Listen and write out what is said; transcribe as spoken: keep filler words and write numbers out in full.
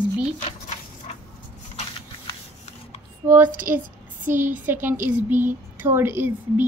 B. First is C, second is B, third is B.